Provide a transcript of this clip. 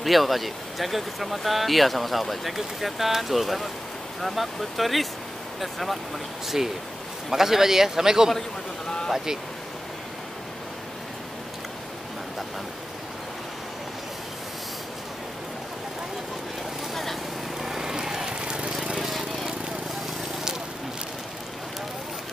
Iya Pak Haji. Jaga keselamatan. Iya, sama-sama Pak Haji. Jaga kesihatan. Betul, Pak Haji. Selamat berturis dan selamat kembali. Sip. Makasih Pak Haji ya. Assalamualaikum. Pak Haji. Mantap, mantap.